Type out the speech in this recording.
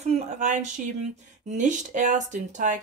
Reinschieben, nicht erst den Teig.